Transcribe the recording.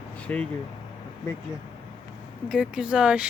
Şey gibi. Bak bekle. Gökyüzü aşığı.